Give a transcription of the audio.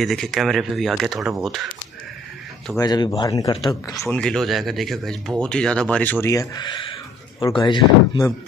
ये देखिए कैमरे पे भी आ गया थोड़ा बहुत। तो गाइस अभी बाहर नहीं करता, फ़ोन गिल हो जाएगा। देखिए गाइस बहुत ही ज़्यादा बारिश हो रही है। और गाइस मैं।